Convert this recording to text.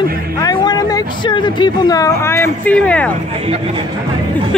I want to make sure that people know I am female.